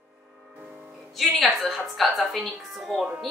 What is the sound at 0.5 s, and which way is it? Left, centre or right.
Music, right.